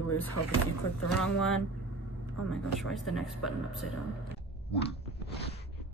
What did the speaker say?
Lose hope if you click the wrong one. Oh my gosh, why is the next button upside down? Wait.